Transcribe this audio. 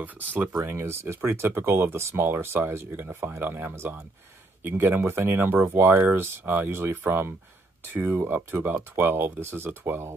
Slipring is pretty typical of the smaller size that you're going to find on Amazon. You can get them with any number of wires, usually from 2 up to about 12. This is a 12.